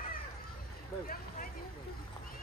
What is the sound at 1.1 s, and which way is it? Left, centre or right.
Vehicle, left.